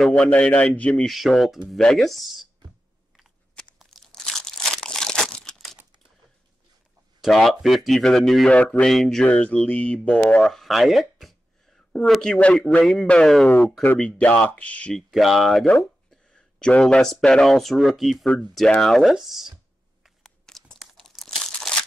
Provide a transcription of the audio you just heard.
199, Jimmy Schuldt, Vegas. Top 50 for the New York Rangers, Libor Hajek. Rookie White Rainbow, Kirby Dach, Chicago. Joel Esperance, rookie for Dallas.